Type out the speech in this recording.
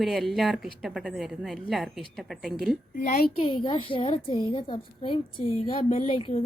Video എല്ലാവർക്കും ഇഷ്ടപ്പെട്ടെന്ന് കരുതുന്നു. എല്ലാവർക്കും ഇഷ്ടപ്പെട്ടെങ്കിൽ ലൈക്ക് ചെയ്യുക, ഷെയർ ചെയ്യുക, സബ്സ്ക്രൈബ് ചെയ്യുക, ബെൽ ഐക്കൺ.